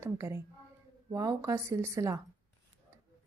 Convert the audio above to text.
करें। वाव का सिलसिला।